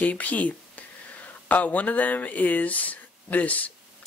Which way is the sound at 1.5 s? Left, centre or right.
Left.